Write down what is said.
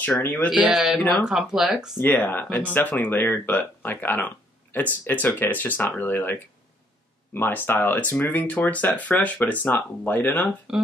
Journey with it, you know? More complex. Yeah, it's definitely layered, but like I don't, it's okay. It's just not really like my style. It's moving towards that fresh, but it's not light enough.